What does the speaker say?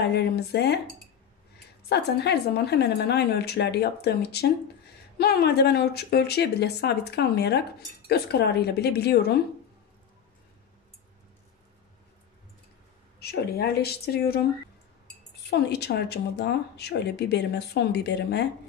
Biberlerimize zaten her zaman hemen hemen aynı ölçülerde yaptığım için normalde ben ölçüye bile sabit kalmayarak göz kararıyla bile biliyorum. Şöyle yerleştiriyorum. Son iç harcımı da şöyle biberime, son biberime.